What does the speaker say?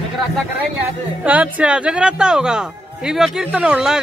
जगराता करेंगे आज। अच्छा जगराता होगा, ये भी कीर्तन होने लग।